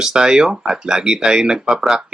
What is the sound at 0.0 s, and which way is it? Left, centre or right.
Speech, centre.